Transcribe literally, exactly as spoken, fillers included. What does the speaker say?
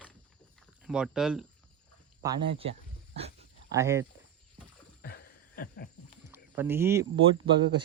Bottle पाण्याच्या आहेत, पण ही बोट बघा कशी.